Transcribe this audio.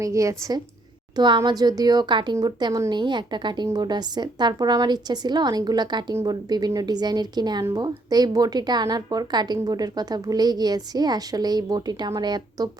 গিয়েছে। তো আমার যদিও কাটিং বোর্ড তেমন নেই, একটা কাটিং বোর্ড আছে। তারপর আমার ইচ্ছা ছিল অনেকগুলো কাটিং বোর্ড বিভিন্ন ডিজাইনের কিনে আনবো। তো এই বটিটা আনার পর কাটিং বোর্ডের কথা ভুলেই গিয়েছি। আসলে এই বটিটা আমার এত